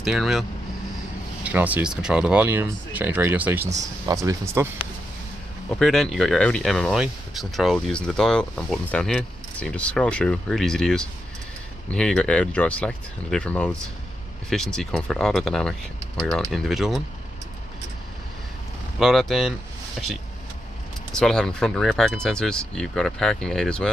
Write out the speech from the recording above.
Steering wheel. You can also use to control the volume, change radio stations, lots of different stuff. Up here then, you got your Audi MMI, which is controlled using the dial and buttons down here. So you can just scroll through, really easy to use. And here you got your Audi Drive Select and the different modes: efficiency, comfort, auto, dynamic, or your own individual one. Below that then, actually, as well as having front and rear parking sensors, you've got a parking aid as well.